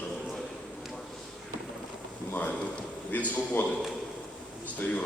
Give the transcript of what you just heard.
Немає. Від "Свободи" Стаю.